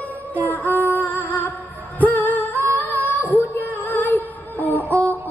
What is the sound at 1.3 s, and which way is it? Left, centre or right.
Music, left.